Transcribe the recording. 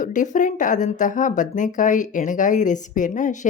Different ಆದಂತಹ ಬದನೆಕಾಯಿ ಎಣ್ಗಾಯಿ ರೆಸಿಪಿಯನ್ನು.